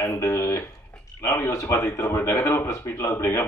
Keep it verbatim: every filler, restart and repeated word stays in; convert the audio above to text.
And நானும் யோசிச்சு பார்த்தேன், இத்தனை பேர் நிறைய தடவை ப்ரெஸ் மீட்லாம் அது பண்ணியிருக்கேன்.